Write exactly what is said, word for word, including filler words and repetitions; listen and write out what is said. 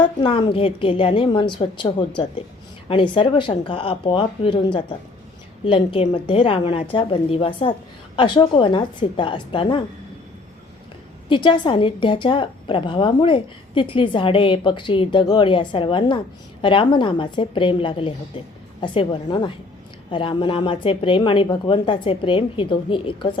नाम घेत गेल्याने मन स्वच्छ होत जाते आणि सर्व शंका आपोआप विरून जातात. लंकेमध्ये रावणाच्या बंदिवासात अशोकवनात सीता असताना तिच्या सानिध्याच्या प्रभावामुळे तिथली झाडे, पक्षी, दगड या सर्वांना रामनामाचे प्रेम लागले होते असे वर्णन आहे. रामनामाचे प्रेम आणि भगवंताचे प्रेम ही दोन्ही एकच.